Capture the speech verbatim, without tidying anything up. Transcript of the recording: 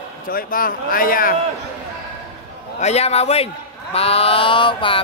ជួយបោះអាយ៉ាអាយ៉ាមកវិញបោកបាទ។